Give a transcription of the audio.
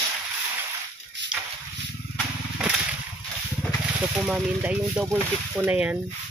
Ito po, Mami Inday, yung double deck po na yan.